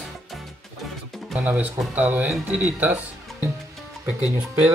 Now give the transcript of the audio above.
Una vez cortado en tiritas, pequeños pedazos.